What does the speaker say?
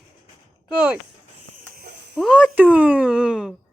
কই? ও তো।